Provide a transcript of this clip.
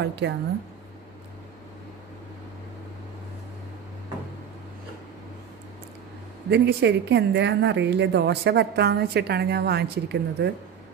ക്വാളിറ്റിയാണ്. ഇതെനിക്ക് ശരിക്കും എന്തിനാണെന്ന് അറിയില്ല. ദോശ പറ്റാന്ന് വെച്ചിട്ടാണ് ഞാൻ വാങ്ങിച്ചിരിക്കുന്നത്.